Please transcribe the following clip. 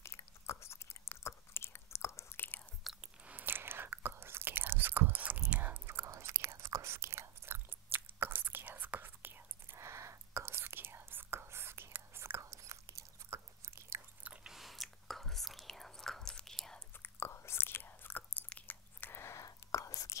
Cosquillas, cosquillas, cosquillas. Cosquillas, cosquillas, cosquillas, cosquillas. Cosquillas, cosquillas. Cosquillas, cosquillas, cosquillas, cosquillas. Cosquillas, cosquillas, cosquillas, cosquillas. Cosquillas.